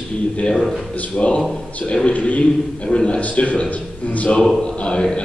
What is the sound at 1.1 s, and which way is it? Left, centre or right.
Speech, left.